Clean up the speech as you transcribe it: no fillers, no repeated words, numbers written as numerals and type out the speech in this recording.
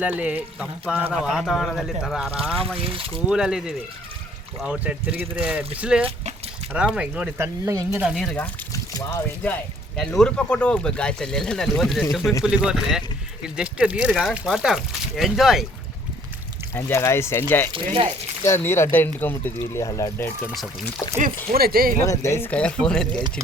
ಅಲ್ಲಿ ತಂಪಾದ ವಾತಾವರಣದಲ್ಲಿ ಥರ ಆರಾಮಾಗಿ ಕೂಲಲ್ಲಿದ್ದೀವಿ. ಔಟ್ ಸೈಡ್ ತಿರುಗಿದ್ರೆ ಬಿಸಿಲು. ಆರಾಮಾಗಿ ನೋಡಿ, ತಣ್ಣಗೆ ಹೆಂಗಿದೆ ನೀರ್ಗ. Wow, enjoy. ಅಲ್ಲಿ 100 ರೂಪಾಯಿ ಕೊಟ್ಟು ಹೋಗ್ಬೇಕು ಆಯ್ತು. ಅಲ್ಲಿ ಎಲ್ಲ ಅಲ್ಲಿ ಹೋದ್ರೆ, ಸ್ವಿಮ್ಮಿಂಗ್ ಪೂಲಿಗೆ ಹೋದ್ರೆ, ಇಲ್ಲಿ just ನೀರ್ಗ water. Enjoy. Enjoy guys, enjoy. ನೀರು ಅಡ್ಡ ಇಟ್ಕೊಂಡ್ಬಿಟ್ಟಿದ್ವಿ ಇಲ್ಲಿ. ಅಲ್ಲಿ ಅಡ್ಡ ಇಟ್ಕೊಂಡು ಸ್ವಲ್ಪ ಫೋನ್ ಐತೆ. ಫೋನ್ ಐತೆ ಗೈಸ್, ಕೈಯಾಗ ಫೋನ್ ಐತೆ ಗೈಸ್.